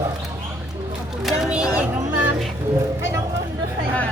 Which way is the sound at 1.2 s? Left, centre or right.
Centre.